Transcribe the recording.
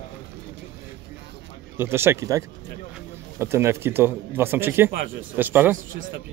To te szeki, tak? A te newki to dwa samczyki? Też w parze są. Też w parze? 350.